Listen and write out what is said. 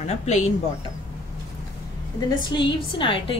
Plain bottom. ഇതിന്റെ സ്ലീവ്സിനായിട്ട്.